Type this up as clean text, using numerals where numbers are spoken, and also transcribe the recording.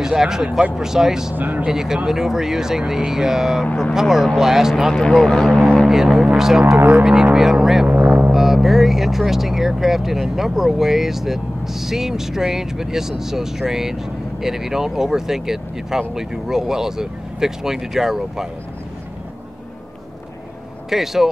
Is actually quite precise, and you can maneuver using the propeller blast, not the rotor, and move yourself to wherever you need to be on a ramp. Very interesting aircraft in a number of ways that seem strange but isn't so strange, and if you don't overthink it, you'd probably do real well as a fixed wing to gyro pilot. Okay, so